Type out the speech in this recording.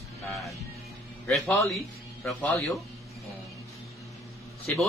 Nan. Refali, Rafalio, Cebu.